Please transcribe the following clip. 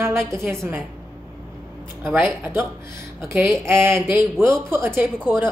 Not like the Cancer man. All right, I don't. Okay, and they will put a tape recorder.